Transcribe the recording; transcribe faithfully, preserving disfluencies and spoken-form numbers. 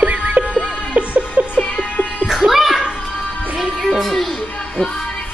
Clap! Drink your tea.